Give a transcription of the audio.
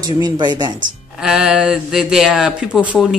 Do you mean by that? There are people phoning.